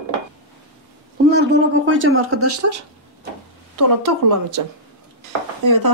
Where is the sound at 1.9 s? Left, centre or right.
Right.